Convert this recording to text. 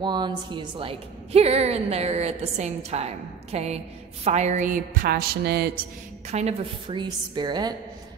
Wands, he's like here and there at the same time, okay? Fiery, passionate, kind of a free spirit.